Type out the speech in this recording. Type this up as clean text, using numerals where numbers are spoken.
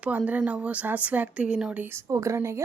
ಅಂದರೆ ನಾವು ಸಾಸಿವೆ ಹಾಕ್ತೀವಿ ನೋಡಿ ಒಗ್ಗರಣೆಗೆ.